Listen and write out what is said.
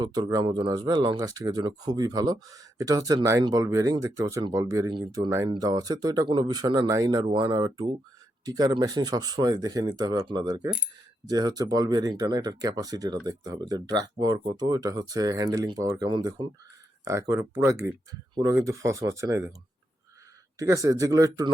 70 গ্রাম ওজন আসবে। লং কাস্টিংয়ের জন্য খুবই ভালো। এটা হচ্ছে 9 বল বিয়ারিং, দেখতে পাচ্ছেন বল বিয়ারিং কিন্তু 9 দেওয়া আছে। তো এটা কোনো বিষয় না, 9 আর 1 আর 2 টিকার মেশিন সবসময় দেখে নিতে হবে আপনাদেরকে যে হচ্ছে বল বিয়ারিংটা না, এটার ক্যাপাসিটিটা দেখতে হবে যে ড্রাগ পাওয়ার কত, এটা হচ্ছে হ্যান্ডেলিং পাওয়ার কেমন। দেখুন একেবারে পুরা গ্রিপ, কোনো কিন্তু ফলস পাচ্ছে না, এই দেখুন, ঠিক আছে। যেগুলো একটু